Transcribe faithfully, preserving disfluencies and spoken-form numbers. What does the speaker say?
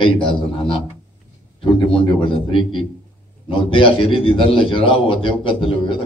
کوي دا زنانه شونډې مونډې ورله سرې کړي. نو دې اخري دیدن له چې راووت، یې وکتل، ویل.